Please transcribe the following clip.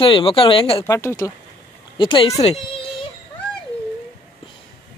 మొక్కలు ఏం కాదు, పట్టు ఇట్లా ఇట్లా ఇసిరి.